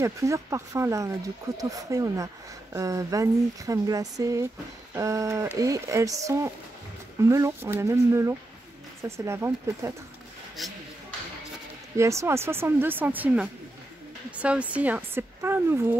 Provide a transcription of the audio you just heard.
Il y a plusieurs parfums là, on a du coton frais, on a vanille, crème glacée, et elles sont melon, on a même melon. Ça c'est la vente peut-être. Et elles sont à 62 centimes. Ça aussi, hein, c'est pas nouveau.